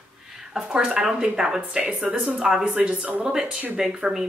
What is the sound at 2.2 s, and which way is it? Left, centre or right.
Speech, centre.